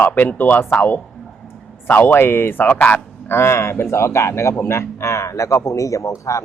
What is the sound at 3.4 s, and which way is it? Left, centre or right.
Speech, left.